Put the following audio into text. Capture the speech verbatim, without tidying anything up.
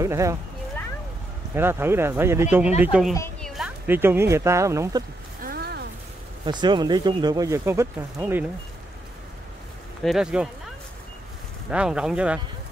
Thử này thấy không? Nhiều lắm. Người ta thử nè, bởi vì đi chung đi chung Xe nhiều lắm. Đi chung với người ta đó mình không thích. À. Hồi xưa mình đi chung được, bây giờ Covid rồi, không đi nữa. Đi, let's go. Đã không rộng chứ bạn.